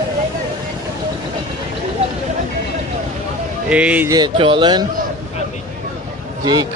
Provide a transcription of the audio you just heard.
এই যে চলেন, যে।